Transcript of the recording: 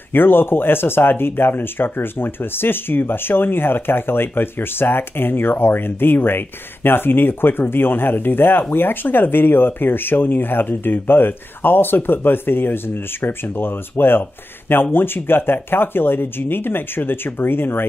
Your local SSI deep diving instructor is going to assist you by showing you how to calculate both your SAC and your RMV rate. Now, if you need a quick review on how to do that, we actually got a video up here showing you how to do both. I'll also put both videos in the description below as well. Now, once you've got that calculated, you need to make sure that your breathing rate